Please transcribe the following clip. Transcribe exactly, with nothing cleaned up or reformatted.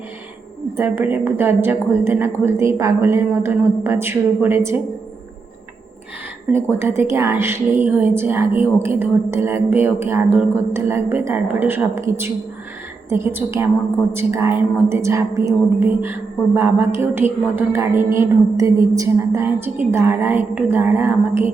তারপরে দরজা খুলতে না খুলতেই পাগলের মতন উৎপাত শুরু করেছে। মানে কোথা থেকে আসলেই হয়েছে, আগে ওকে ধরতে লাগবে, ওকে আদর করতে লাগবে, তারপরে সব কিছু। দেখেছো কেমন করছে, গায়ের মধ্যে ঝাঁপিয়ে উঠবে। ওর বাবাকেও ঠিক মতন গাড়ি নিয়ে ঢুকতে দিচ্ছে না। তাই হচ্ছে কি দাঁড়া একটু দাঁড়া, আমাকে।